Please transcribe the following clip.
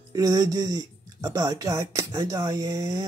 Little ditty about Jack and Diane.